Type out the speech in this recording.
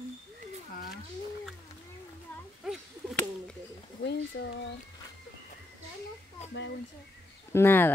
Windsor. Nada.